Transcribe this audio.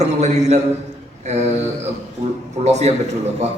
എന്നുള്ള രീതിയിൽ അത് പുൾ ഓഫ് ചെയ്യാൻ പറ്റുള്ളൂ. അപ്പൊ.